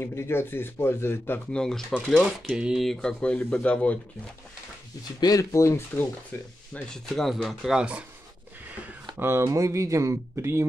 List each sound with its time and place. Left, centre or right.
0.0 s speech: left
1.5 s speech: centre
2.5 s speech: centre
2.8 s speech: centre
5.3 s speech: left
6.3 s speech: left
6.9 s speech: centre
7.4 s speech: centre
9.2 s speech: right